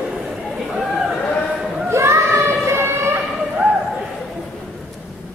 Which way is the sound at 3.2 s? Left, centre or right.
Centre.